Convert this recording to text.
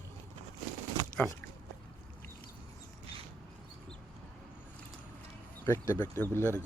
Al. Bekle bekle, öbürleri.